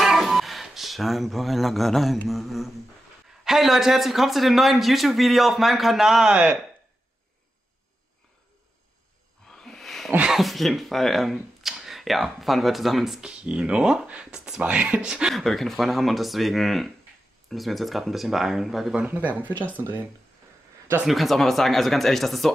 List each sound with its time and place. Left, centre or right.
0.0 s speech: centre
9.6 s speech: centre
20.9 s speech: centre